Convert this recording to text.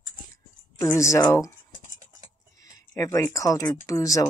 Buzo. Everybody called her Buzo